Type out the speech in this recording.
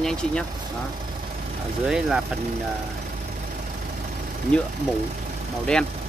Nha anh chị nhé. Đó. Ở dưới là phần nhựa mủ màu đen.